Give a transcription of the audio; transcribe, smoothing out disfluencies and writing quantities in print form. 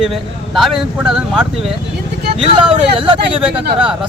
ನಾವೇ ನಿಂತ್ಕೊಂಡು ಅದನ್ನ ಮಾಡ್ತೀವಿ. ಇಲ್ಲ, ಅವರು ಎಲ್ಲ ತೆಗಿಬೇಕಂತಾರ.